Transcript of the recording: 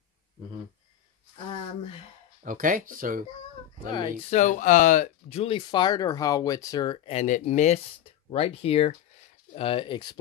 Mm-hmm. Okay, so Julie fired her howitzer and it missed right here.